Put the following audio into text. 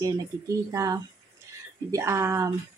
Kayo nagkikita.